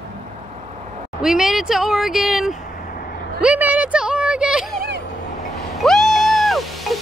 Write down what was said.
We made it to Oregon! We made it to Oregon! Woo!